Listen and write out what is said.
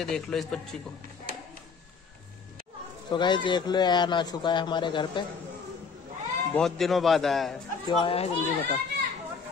देख लो इस बच्ची को। तो गाइस देख लो, आयान आ चुका है हमारे घर पे, बहुत दिनों बाद आया है। क्यों आया है जल्दी बता।